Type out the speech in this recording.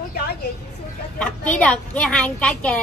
Tập chỉ được với hai cái chè.